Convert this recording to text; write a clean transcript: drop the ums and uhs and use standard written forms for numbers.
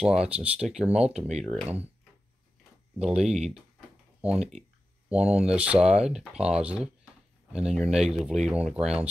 Slots and stick your multimeter in them. The lead on one on this side, positive, and then your negative lead on the ground.